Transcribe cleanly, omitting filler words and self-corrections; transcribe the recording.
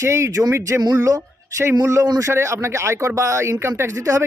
সেই জমির যে মূল্য, সেই মূল্য অনুসারে আপনাকে আয়কর বা ইনকাম ট্যাক্স দিতে হবে।